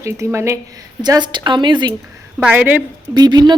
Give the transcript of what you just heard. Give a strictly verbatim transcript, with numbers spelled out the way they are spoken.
প্রীতি, মানে just amazing. বাইরে বিভিন্ন।